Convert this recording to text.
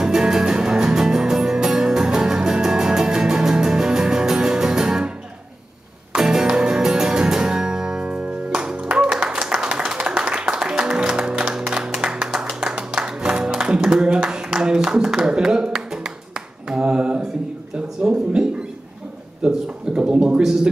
Thank you very much. My name is Chris Carrapetta. I think that's all for me. That's a couple more Chris's to